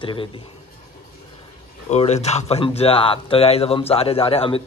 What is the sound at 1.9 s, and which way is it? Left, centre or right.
Speech, left.